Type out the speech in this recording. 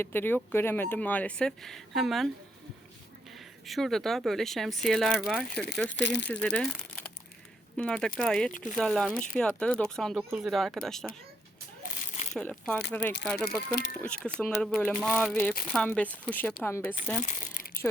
Yok, göremedim maalesef. Hemen şurada da böyle şemsiyeler var. Şöyle göstereyim sizlere. Bunlar da gayet güzellermiş. Fiyatları 99 lira arkadaşlar. Şöyle farklı renklerde bakın. Uç kısımları böyle mavi, pembesi, fuşya pembesi.